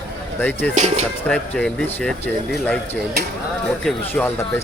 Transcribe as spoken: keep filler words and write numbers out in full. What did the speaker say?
దయచేసి సబ్స్క్రైబ్ చేయండి, షేర్ చేయండి, లైక్ చేయండి. Okay, wish you all the best.